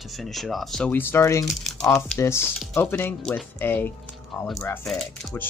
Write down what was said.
To finish it off. So we're starting off this opening with a holographic, which